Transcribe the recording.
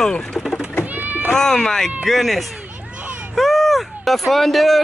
Oh my goodness. Woo! Have fun, dude?